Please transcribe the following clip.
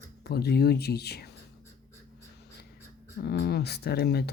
Podjudzić. O, stary metod.